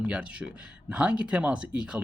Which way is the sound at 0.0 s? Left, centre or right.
Centre.